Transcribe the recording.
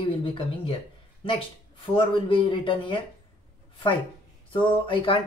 Will be coming here. Next 4 will be written here, 5. So I can't.